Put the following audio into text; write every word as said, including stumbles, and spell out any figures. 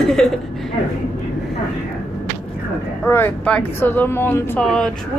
Right, back to the montage.